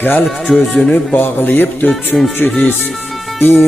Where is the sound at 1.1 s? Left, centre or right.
Left.